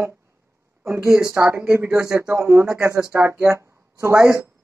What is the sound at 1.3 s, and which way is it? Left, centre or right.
A man's voice, right.